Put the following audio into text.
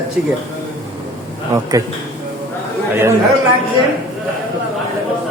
Chicken. Okay. Ayan. I like him.